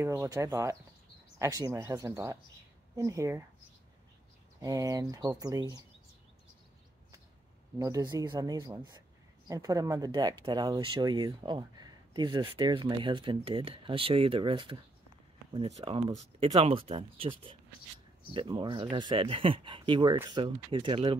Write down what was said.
Which I bought, actually my husband bought, in here, and hopefully no disease on these ones, and put them on the deck that I will show you. Oh, these are the stairs my husband did. I'll show you the rest when it's almost done. Just a bit more. As I said, he works, so he's got a little.